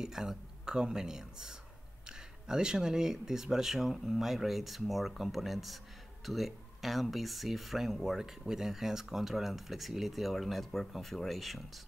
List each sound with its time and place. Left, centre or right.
0.0 s speech: centre